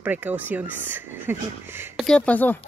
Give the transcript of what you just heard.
Precauciones. ¿Qué pasó?